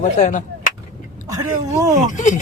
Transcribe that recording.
बताया ना. अरे वो.